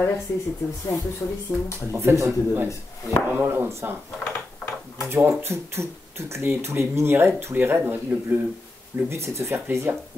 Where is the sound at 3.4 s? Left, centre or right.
Right.